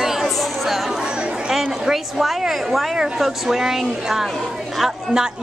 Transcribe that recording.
So. And Grace, why are folks wearing not